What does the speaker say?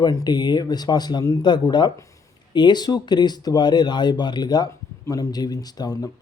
వంటి విశ్వాసులంతా కూడా యేసుక్రీస్తు వారి రాయబారులుగా మనం జీవించుతూ ఉన్నాం.